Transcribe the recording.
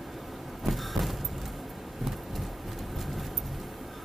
(no speech)